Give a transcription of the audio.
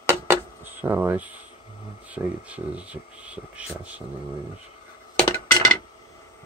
So I would say it's a success anyways.